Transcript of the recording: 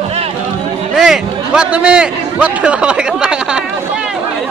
Mi, kuat tuh Mi, kuat tuh lambaikan tangan.